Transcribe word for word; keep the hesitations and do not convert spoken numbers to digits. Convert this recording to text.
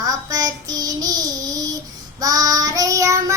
ಆಪತ್ತಿನಿ ಬಾರಯ್ಯ.